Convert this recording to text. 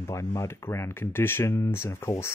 By mud ground conditions, and of course